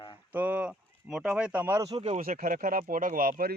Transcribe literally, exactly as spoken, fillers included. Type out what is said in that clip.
તો મોટાભાઈ, તમારું શું કહેવું છે? ખરેખર આ પ્રોડક્ટ વાપરવી?